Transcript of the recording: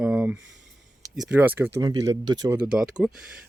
Із прив'язкою автомобіля до цього додатку.